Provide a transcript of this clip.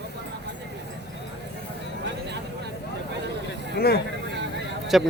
చెప్పు.